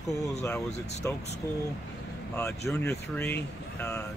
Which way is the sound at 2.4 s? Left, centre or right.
Centre.